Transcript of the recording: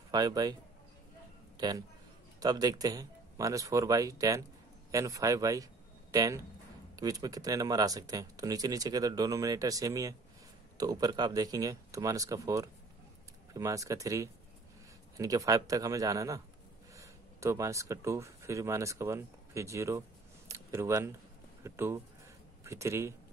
5/10। तो अब देखते हैं -4/10 एंड 5/10 के बीच में कितने नंबर आ सकते हैं। तो नीचे नीचे के तो डिनोमिनेटर सेम ही है, तो ऊपर का आप देखेंगे तो माइनस का 4, फिर माइनस का 3, यानी कि 5 तक हमें जाना है ना, तो माइनस का 2, फिर माइनस का 1, फिर 0, फिर 1, फिर 2, फिर 3।